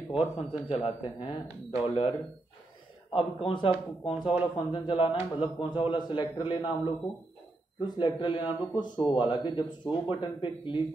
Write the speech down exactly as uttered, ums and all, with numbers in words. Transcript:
एक और फंक्शन चलाते हैं डॉलर। अब कौन सा कौन सा वाला फंक्शन चलाना है, मतलब कौन सा वाला सिलेक्टर लेना हम लोग को, तो सिलेक्टर लेना हम लोग को शो वाला, कि जब शो बटन पे क्लिक।